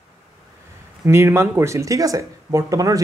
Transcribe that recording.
নিৰ্মাণ কৰিছিল, ঠিক আছে। বৰ্তমানৰ।